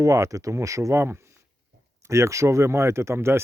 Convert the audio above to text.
Тому що вам, якщо ви маєте там 10